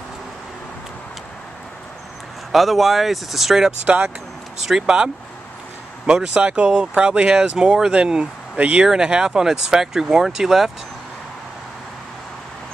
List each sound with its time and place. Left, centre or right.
2.5 s speech: centre
3.8 s speech: right
4.6 s speech: centre
6.3 s speech: right; by 10.7 s centre